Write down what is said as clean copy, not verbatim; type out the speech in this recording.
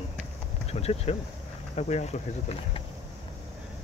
전체 체험. 아이고야, 좀 해주더네.